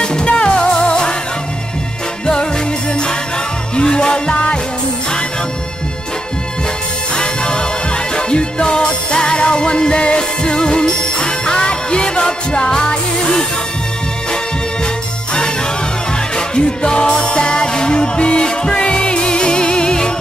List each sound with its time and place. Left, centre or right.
0.0 s music: left
2.9 s music: left
7.2 s music: left
16.3 s music: left